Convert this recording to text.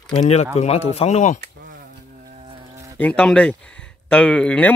Hình như là Cường bán thụ phấn đúng không? Yên tâm đi. Từ nếu.